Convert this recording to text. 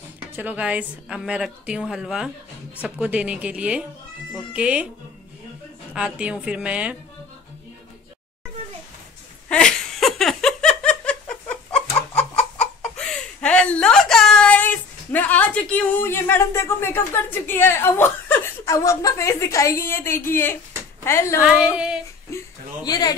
चलो गाइस, अब मैं रखती हूँ हलवा सबको देने के लिए। ओके, आती हूँ फिर मैं। हेलो गाइस, मैं आ चुकी हूँ। ये मैडम देखो मेकअप कर चुकी है, अब वो अपना फेस दिखाएगी, ये देखिए। हेलो, ये रेडी।